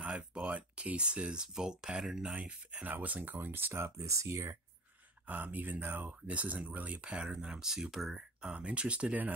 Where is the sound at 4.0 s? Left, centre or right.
Right.